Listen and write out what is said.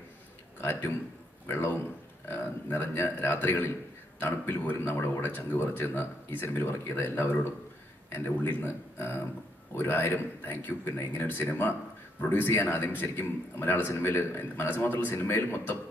കാറ്റും വെള്ളവും നിറഞ്ഞ രാത്രികളിൽ തണുപ്പിൽ പോലും നമ്മുടെ കൂടെ ചങ്ക് പറിച്ചെന്ന ഈ സിനിമയിൽ വർക്ക് ചെയ്ത എല്ലാവരോടും എന്റെ ഉള്ളിൽ നിന്ന് 1000 thank you. പിന്നെ ഇങ്ങനെ ഒരു സിനിമ പ്രൊഡ്യൂസ് ചെയ്യാൻ ആദ്യം ശരിക്കും മലയാള സിനിമയിൽ, മലയാള മാത്രമല്ല സിനിമയിൽ മൊത്തം.